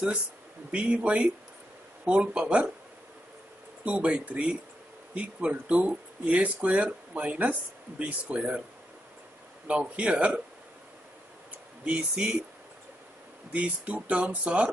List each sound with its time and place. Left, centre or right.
0.7 s speech: centre
3.8 s speech: right
9.7 s speech: right
11.8 s speech: centre
13.5 s speech: right